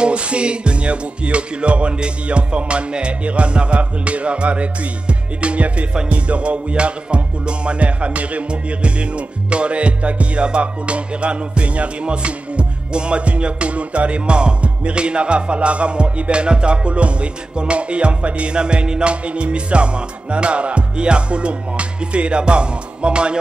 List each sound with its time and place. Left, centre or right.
0.0 s music: right